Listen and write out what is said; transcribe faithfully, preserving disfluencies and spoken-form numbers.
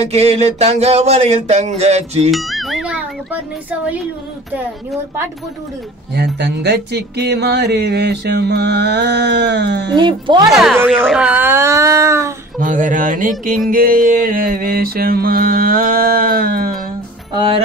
கேளு தங்க வளையல் தங்கச்சி. நைனா அங்க பாரு, நைசா வழியில் உருத்த. நீ ஒரு பாட்டு போட்டு விடு. என் தங்கச்சிக்கு மாறு வேஷமா, நீ போடா. மகாராணிக்கு இங்கே ஏழ வேஷமா.